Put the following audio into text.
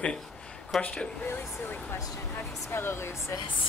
Question? Really silly question. How do you spell Eleusis?